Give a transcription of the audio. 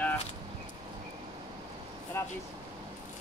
Tara, please.